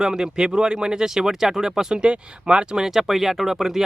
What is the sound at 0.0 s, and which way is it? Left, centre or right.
Speech, right.